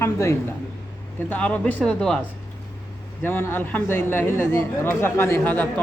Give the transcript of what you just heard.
আলহামদুলিল্লাহ, কিন্তু আরও বিস্তৃত দোয়া আছে, যেমন আলহামদুলিল্লাহ রাযাকানি হাযা।